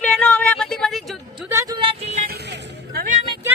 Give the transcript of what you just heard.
બહેનો હવે બધી બધી જુદા જુદા જિલ્લાની છે. હવે અમે ક્યાં?